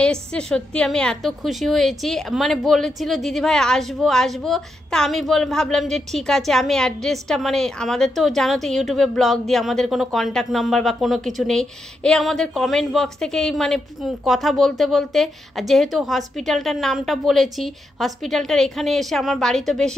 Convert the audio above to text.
এসছে, সত্যি আমি এত খুশি হয়েছি। মানে বলেছিল দিদিভাই আসবো আসবো, তা আমি ভাবলাম যে ঠিক আছে, আমি অ্যাড্রেসটা মানে আমাদের তো জানো তো ইউটিউবে ব্লগ দিই, আমাদের কোনো কন্ট্যাক্ট নাম্বার বা কোনো কিছু নেই। এই আমাদের কমেন্ট বক্স থেকেই মানে কথা বলতে বলতে, আর যেহেতু হসপিটালটার নামটা বলেছি, হসপিটালটার এখানে এসে আমার বাড়ি তো বেশি।